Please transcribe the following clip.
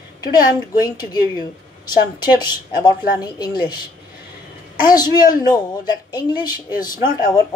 Today I am going to give you some tips about learning English. As we all know that English is not our